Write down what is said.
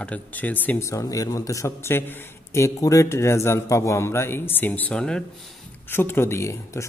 হচ্ছে সিম্পসন। এর মধ্যে সবচেয়ে একুরেট রেজাল্ট পাবো আমরা এই সিম্পসনের সূত্র দিয়ে। তো।